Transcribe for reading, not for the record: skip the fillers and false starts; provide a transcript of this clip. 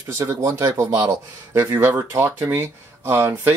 Specific one type of model. If you've ever talked to me on Facebook,